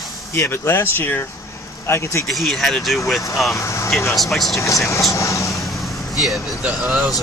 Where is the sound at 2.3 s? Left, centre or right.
Centre.